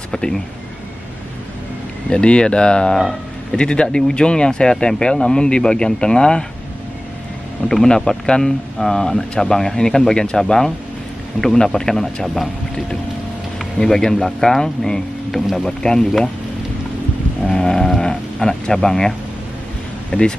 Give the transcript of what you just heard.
Seperti ini. Jadi tidak di ujung yang saya tempel, namun di bagian tengah untuk mendapatkan anak cabang ya. Ini kan bagian cabang untuk mendapatkan anak cabang seperti itu. Ini bagian belakang nih untuk mendapatkan juga anak cabang ya. Jadi.